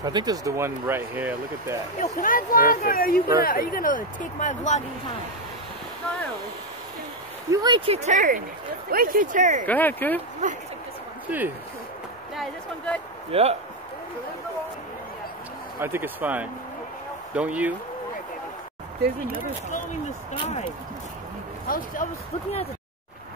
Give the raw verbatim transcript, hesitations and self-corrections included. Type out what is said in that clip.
I think this is the one right here. Look at that. Yo, can I vlog Perfect. Or are you gonna are you gonna take my vlogging time? No, no. You wait your turn. Wait your turn. Go ahead, kid. Jeez. Yeah, is this one good? Yeah. I think it's fine. Don't you? There's another filming the sky. I was I was looking at the.